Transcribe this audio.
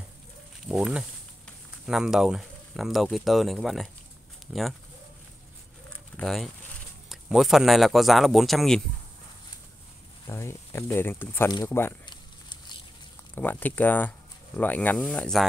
4 này, 5 đầu này, 5 đầu cây tơ này các bạn này nhá. Đấy. Mỗi phần này là có giá là 400.000. Đấy, em để thành từng phần cho các bạn. Các bạn thích loại ngắn, loại dài.